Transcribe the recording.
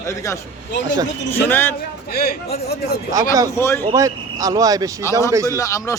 এদিকে আসো। শুনেন, ও ভাই, আলো আয় বেশি, এটা উঠাইছি। আলহামদুলিল্লাহ, আমরা।